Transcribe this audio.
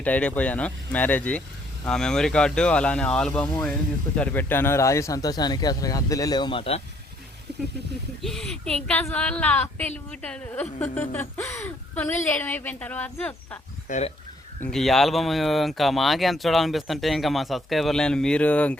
Tired అయిపోయాను. Marriage ఆ memory card అలానే ఆల్బము ఏం తీసుకొచ్చి అక్కడ పెట్టాను. రాజు సంతోషానికి అసలు హద్దులే లేవు మాట. ఇంకా చూడాల పెళ్లి ఫోటోలు. పునుగులు చేయడం అయిపోయిన తర్వాత చూస్తా. సరే, ఇంక ఈ ఆల్బమ్ ఇంకా మాకే ఎంత చూడాలనిపిస్తుంటే ఇంకా మా సబ్స్క్రైబర్లైన మీరు.